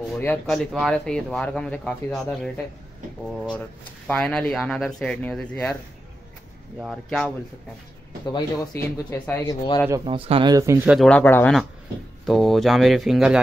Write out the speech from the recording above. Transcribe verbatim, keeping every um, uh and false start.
और यार कल इतवार है, सही इतवार का मुझे काफ़ी ज़्यादा वेट है। और finally another sad news is here यार, क्या बोल सकते हैं। तो भाई देखो सीन कुछ ऐसा है कि वो वाला जो अपना उसका ना जो फिंच का जोड़ा पड़ा हुआ है ना, तो जहाँ मेरी फिंगर जा।